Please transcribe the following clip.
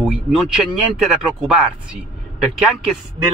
Non c'è niente da preoccuparsi, perché anche